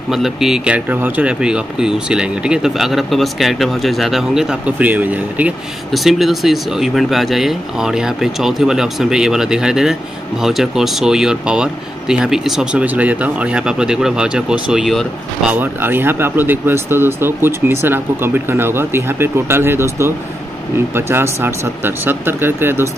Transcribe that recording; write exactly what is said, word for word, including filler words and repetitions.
मतलब कि character voucher या फिर आपको यूसी लेंगे, ठीक है। तो अगर आपके पास कैरेक्टर वाउचर ज़्यादा होंगे तो आपको फ्री में मिल जाएगा, ठीक है। तो सिंपली दोस्तों इस इवेंट पे आ जाइए और यहाँ पे चौथे वाले ऑप्शन पे ये वाला दिखाई दे रहा है voucher code show your power. तो यहाँ पे इस ऑप्शन पे चला जाता हूँ और यहाँ पे आप लोग देख रहे हो voucher code show your power. और यहाँ पे आप लोग देख रहे हो दोस्तों कुछ मिशन आपको कंप्लीट करना होगा। तो यहाँ पे टोटल है दोस्तों पचास साठ सत्तर सत्तर करके दोस्तों।